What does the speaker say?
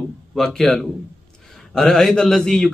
వాక్యాలు. అరఐతల్లజీ.